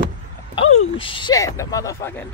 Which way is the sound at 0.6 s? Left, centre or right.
Left.